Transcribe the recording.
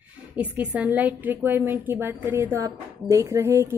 इसकी sunlight requirement की बात करिए तो आप देख रहे हैं कि।